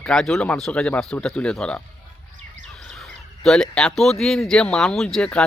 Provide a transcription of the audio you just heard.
কাজ হলো মানুষের কাছে বাস্তবটা তুলে ধরা। তাহলে এতদিন যে মানুষ যে কাজ